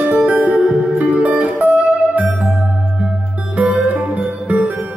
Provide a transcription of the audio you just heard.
(no speech)